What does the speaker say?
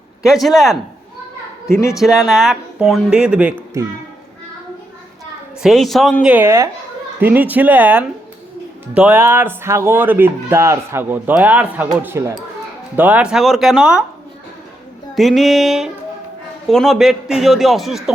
কে ছিলেন? তিনি ছিলেন এক পণ্ডিত ব্যক্তি। সেই সঙ্গে তিনি ছিলেন দয়ার সাগর, বিদ্যার সাগর। দয়ার সাগর ছিলেন। দয়ার সাগর কেন? তিনি কোনো ব্যক্তি যদি অসুস্থ